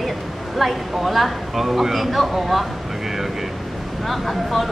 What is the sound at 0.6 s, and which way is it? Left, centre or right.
A woman's voice, centre.